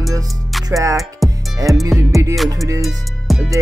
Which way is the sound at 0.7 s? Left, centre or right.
Right.